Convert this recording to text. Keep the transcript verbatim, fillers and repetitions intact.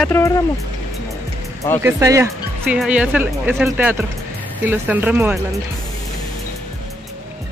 Teatro, ¿verdad, amor? Ah, el que está allá. Sí, allá es el, es el teatro y lo están remodelando.